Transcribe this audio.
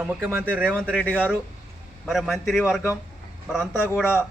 ముఖ్యమంత్రి రేవంత్ రెడ్డి గారు, మరి మంత్రివర్గం మరి అంతా కూడా.